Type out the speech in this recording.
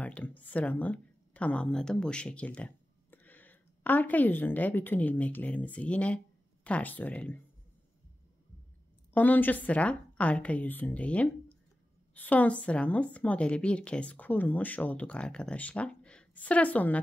Ördüm. Sıramı tamamladım bu şekilde. Arka yüzünde bütün ilmeklerimizi yine ters örelim. 10. sıra arka yüzündeyim. Son sıramız, modeli bir kez kurmuş olduk arkadaşlar. Sıra sonuna